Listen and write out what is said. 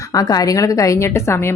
ആ കാര്യങ്ങളൊക്കെ കഴിഞ്ഞിട്ട് സമയം.